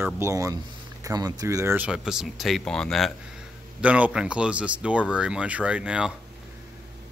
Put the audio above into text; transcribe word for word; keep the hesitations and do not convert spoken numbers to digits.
Air blowing coming through there, so I put some tape on that. Don't open and close this door very much right now.